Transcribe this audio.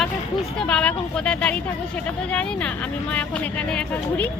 বাবাকে খুঁজতে, বাবা এখন কোথায় দাঁড়িয়ে থাকবে সেটা তো জানি না। আমি মা এখন এখানে একা ঘুরি।